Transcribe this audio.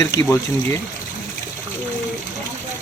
কি বলছেন গিয়ে?